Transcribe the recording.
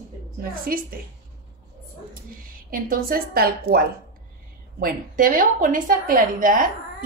No existe. Entonces, tal cual. Bueno, te veo con esa claridad.